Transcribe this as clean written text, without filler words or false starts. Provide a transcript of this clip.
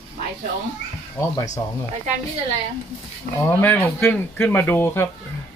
บ่าย 2 อ๋อบ่าย 2เหรอ อาจารย์ที่อะไรอ่ะ อ๋อแม่ผมขึ้นมาดูครับ